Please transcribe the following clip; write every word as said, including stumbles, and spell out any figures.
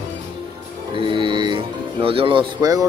Y nos dio los juegos.